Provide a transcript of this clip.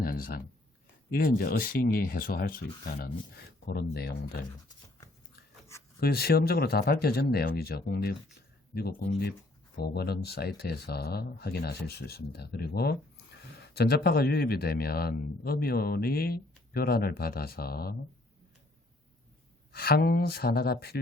현상. 이게 이제 earthing이 해소할 수 있다는 그런 내용들. 그 시험적으로 다 밝혀진 내용이죠. 미국 국립보건원 사이트에서 확인하실 수 있습니다. 그리고 전자파가 유입이 되면 음이온이 교란을 받아서 항산화가